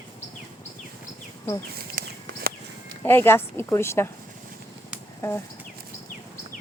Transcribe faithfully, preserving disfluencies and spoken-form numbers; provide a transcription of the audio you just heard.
হুম। এই গাছ ই করিস না। হ্যাঁ।